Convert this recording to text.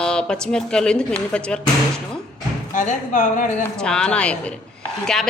పచ్చిమిరపకాయలు ఎందుకు ఎన్ని పచ్చిమిరపకాయలు వేసినావు? అదే బాబుని అడిగాను. చాలా అయిపోయాయి. క్యాబేజ్.